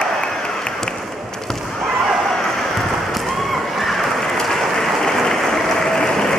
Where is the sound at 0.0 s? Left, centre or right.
Centre.